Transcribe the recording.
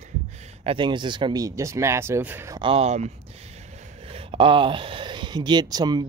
That thing is just going to be just massive. Get some